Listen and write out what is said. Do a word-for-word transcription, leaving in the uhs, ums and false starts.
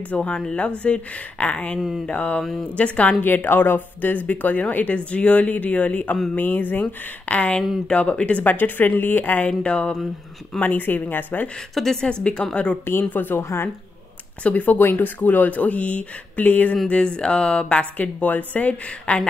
Zohaan loves it, and um, just can't get out of this because you know it is really really amazing, and uh, it is budget friendly and um, money saving as well. So this has become a routine for Zohaan. So before going to school also, he plays in this uh, basketball set, and